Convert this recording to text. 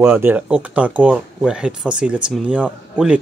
واضع octa-core 1.8 واللي.